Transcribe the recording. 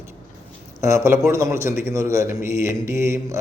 പലപ്പോഴും നമ്മൾ ചിന്തിക്കുന്ന ഒരു കാര്യം, ഈ NDAയും.